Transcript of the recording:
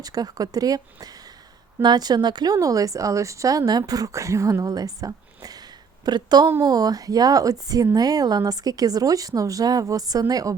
Котрі наче наклюнулись, але ще не проклюнулися. При тому я оцінила, наскільки зручно вже восени.